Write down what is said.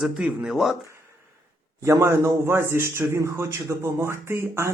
Позитивний лад. Я маю на увазі, що він хоче допомогти, а